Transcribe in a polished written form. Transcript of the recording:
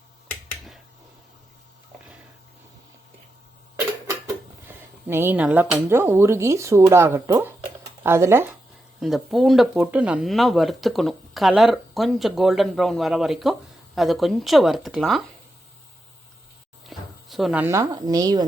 நெய் நல்லா கொஞ்சம் உருகி சூடாகட்டும். அதில் இந்த பூண்டை போட்டு நல்லா வறுத்துக்கணும். கலர் கொஞ்சம் கோல்டன் ப்ரௌன் வர வரைக்கும் அதை கொஞ்சம் வறுத்துக்கலாம். ஸோ நல்லா நெய்.